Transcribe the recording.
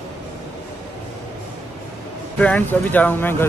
Friends अभी जा रहा हूँ मैं घर।